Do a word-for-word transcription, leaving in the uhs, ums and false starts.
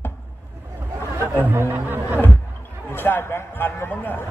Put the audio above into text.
โอ้โห ได้แบงค์พันก็มั้งเนี่ย